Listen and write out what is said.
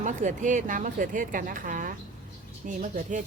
มะเขือเทศน้ำมะเขือเทศกันนะคะ นี่มะเขือเทศ